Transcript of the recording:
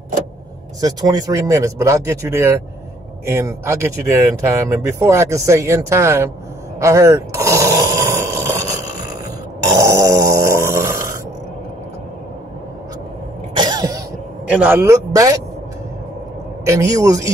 It says 23 minutes, but I'll get you there in time. And before I could say in time, I heard and I looked back, and he was